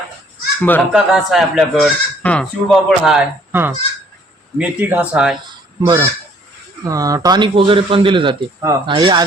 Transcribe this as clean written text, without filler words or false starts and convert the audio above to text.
मका घास आहे आपल्याकडं. शिवबाबळ हाय. मेथी घास आहे. बरं, टॉनिक वगैरे पण दिले जाते? हा. हे.